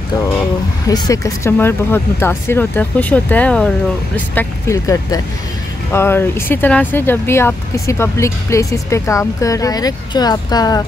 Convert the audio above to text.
तो इससे कस्टमर बहुत मुतासिर होता है, खुश होता है और रिस्पेक्ट फील करता है। और इसी तरह से जब भी आप किसी पब्लिक प्लेसेस पे काम कर रहे हैं, डायरेक्ट जो आपका।